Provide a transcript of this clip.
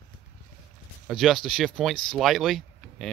Adjust the shift point slightly.